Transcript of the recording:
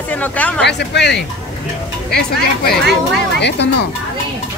Haciendo cama. ¿Cuál se puede? Eso ya puede. Esto no.